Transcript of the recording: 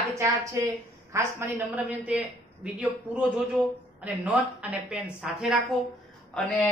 4 છે. ખાસ મારી નમ્ર વિનંતી, વિડીયો પૂરો જોજો અને નોટ અને પેન સાથે રાખો અને.